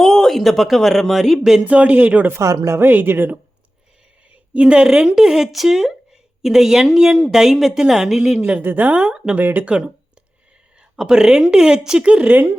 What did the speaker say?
இந்த பக்கம் வர்ற மாதிரி பென்சால்டிஹைடோட ஃபார்முலாவை எழுதிடணும். இந்த 2 H இந்த NN dimethyl அனிலின்லேருந்து தான் நம்ம எடுக்கணும். அப்போ 2 Hக்கு 2